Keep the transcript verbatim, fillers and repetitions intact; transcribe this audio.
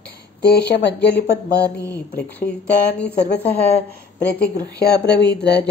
తేషమంజలి Padmani ప్రక్షితాని సర్వశః ప్రతిగృహ్య బ్రవీద్రాజ.